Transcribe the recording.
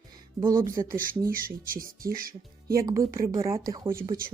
Було б затишніше й чистіше, якби прибирати хоч би.